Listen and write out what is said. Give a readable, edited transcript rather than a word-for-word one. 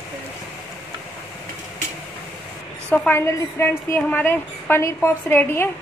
So finally friends, ये हमारे paneer pops ready हैं।